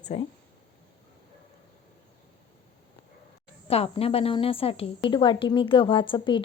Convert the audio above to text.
आहे. कापण्या बनवण्यासाठी 1.5 वाटी मी गव्हाचं पीठ.